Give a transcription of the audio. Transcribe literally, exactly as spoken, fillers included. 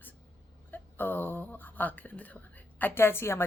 ഓ, ആ വാക്കിന് എന്തിനാ പറയുക, അറ്റാച്ച് ചെയ്യാൻ.